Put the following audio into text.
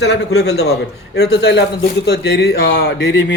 চাইলে আপনি খুলে ফেলতে পারবেন। এটা তো চাইলে আপনার দুগ্ধ ডেইরি।